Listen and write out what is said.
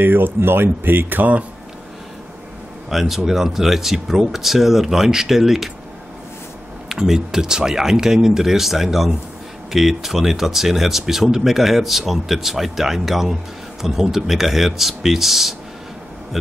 DJ9PK, einen sogenannten Reziprokzähler, neunstellig, mit zwei Eingängen. Der erste Eingang geht von etwa 10 Hertz bis 100 MHz und der zweite Eingang von 100 MHz bis